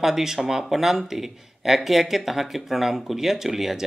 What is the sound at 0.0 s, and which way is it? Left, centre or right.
Speech, centre.